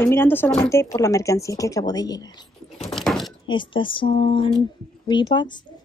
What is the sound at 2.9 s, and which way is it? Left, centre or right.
Chopping, centre.